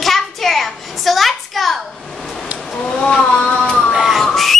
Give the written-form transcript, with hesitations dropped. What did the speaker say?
Cafeteria. So let's go.